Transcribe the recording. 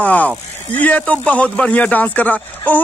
ये तो बहुत बढ़िया डांस कर रहा। ओह।